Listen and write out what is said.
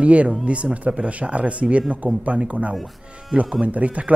Salieron, dice nuestra perashá, a recibirnos con pan y con agua. Y los comentaristas